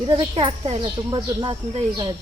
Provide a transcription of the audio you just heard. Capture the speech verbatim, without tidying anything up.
ಇರೋದಕ್ಕೆ ಆಗ್ತಾ ಇಲ್ಲ. ತುಂಬ ದುರ್ನಾತದಿಂದ ಈಗ.